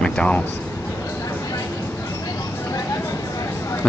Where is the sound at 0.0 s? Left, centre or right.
Centre.